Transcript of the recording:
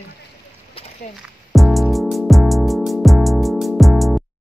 10.